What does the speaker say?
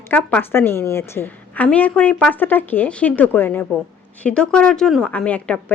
Cup pasta নিয়ে নিয়েছি। আমি এখন এই পাস্তাটাকে সিদ্ধ করে নেব। সিদ্ধ করার জন্য আমি একটা